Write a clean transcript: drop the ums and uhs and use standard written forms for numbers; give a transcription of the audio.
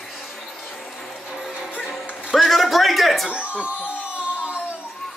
But you're gonna break it!